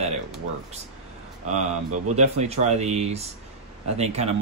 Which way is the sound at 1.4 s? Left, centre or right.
Centre.